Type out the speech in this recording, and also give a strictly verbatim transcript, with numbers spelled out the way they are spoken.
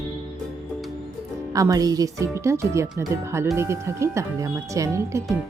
আমার এই রেসিপিটা যদি আপনাদের ভালো লেগে থাকে, তাহলে আমার চ্যানেলটা কিন্তু